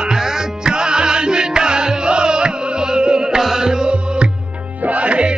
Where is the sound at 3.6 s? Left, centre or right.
Right.